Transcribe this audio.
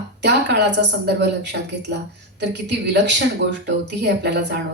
त्या काळाचा संदर्भ लक्षात घेतला तर किती विलक्षण गोष्ट होती हे आपल्याला जाणवतं.